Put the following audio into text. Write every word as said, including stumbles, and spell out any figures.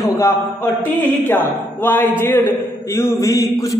होगा। और टी ही क्या, Y Z U V कुछ।